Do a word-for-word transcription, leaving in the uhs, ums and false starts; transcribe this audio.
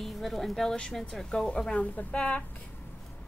The little embellishments are go around the back.